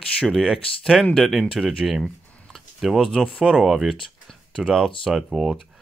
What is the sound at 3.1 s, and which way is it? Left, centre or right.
Speech, centre.